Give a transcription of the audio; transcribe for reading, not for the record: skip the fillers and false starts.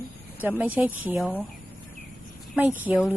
จะไม่ใช่เขียว ไม่เขียวหรือ